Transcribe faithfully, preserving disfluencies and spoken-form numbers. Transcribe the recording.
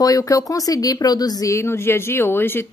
Foi o que eu consegui produzir no dia de hoje.